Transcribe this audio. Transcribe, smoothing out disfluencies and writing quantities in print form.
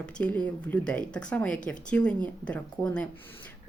Рептилії в людей, так само, як є втілені дракони.